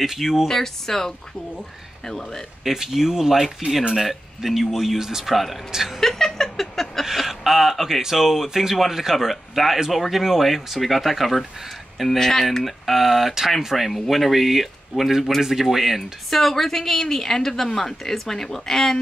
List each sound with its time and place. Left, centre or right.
0.0 s speech: centre
0.5 s a woman's voice: centre
2.6 s speech: centre
5.2 s speech: centre
5.9 s a sound: centre
7.2 s speech: centre
8.0 s speech: centre
12.2 s a woman's voice: centre
12.6 s speech: centre
13.8 s speech: centre
16.3 s a woman's voice: centre